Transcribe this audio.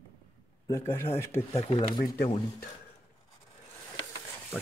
Una casa espectacularmente bonita.